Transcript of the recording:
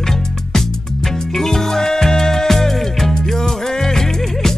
Ooh, hey, yo, hey.